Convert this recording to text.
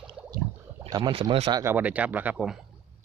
ถ้ามันเสมอสระก็บ่ได้จับแล้วครับผม